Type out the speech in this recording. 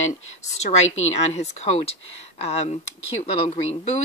Striping on his coat. Cute little green boots.